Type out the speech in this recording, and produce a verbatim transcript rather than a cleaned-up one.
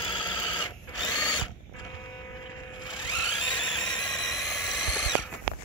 (no speech)